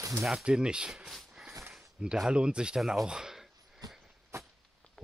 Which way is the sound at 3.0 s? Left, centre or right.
Centre.